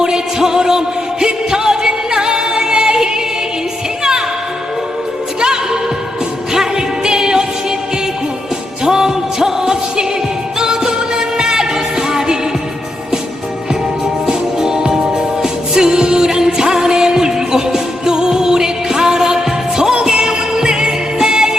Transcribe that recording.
모래처럼 흩어진 나의 인생아, 지금 갈 데 없이 뛰고 정처 없이 떠도는 나도 살이 술 한 잔에 울고 노래 가락 속에 웃는.